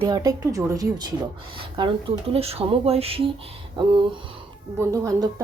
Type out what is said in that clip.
দেওয়াটা একটু জরুরিও ছিল, কারণ তুলতুলের সমবয়সী বন্ধুবান্ধবটা।